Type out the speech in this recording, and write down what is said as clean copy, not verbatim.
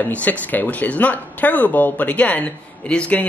76K, which is not terrible, but again, it is getting